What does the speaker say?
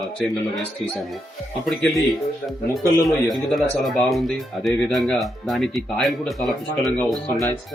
చేనులలో వేసి చూసాము. అప్పటికెళ్ళి మొక్కలలో ఎదుగుదల చాలా బాగుంది. అదే విధంగా దానికి కాయలు కూడా చాలా పుష్కలంగా వస్తున్నాయి.